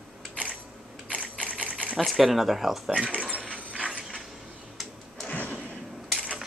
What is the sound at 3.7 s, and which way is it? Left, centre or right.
Mechanisms, right.